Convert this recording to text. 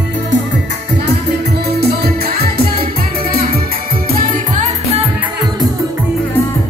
Dari kota Jakarta, dari 63.